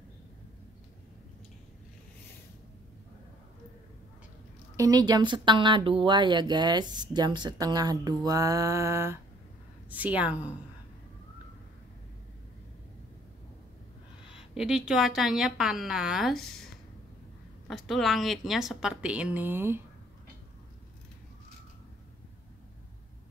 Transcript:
Ini jam 1:30 ya guys, jam 1:30 siang. Jadi cuacanya panas, pas tuh langitnya seperti ini.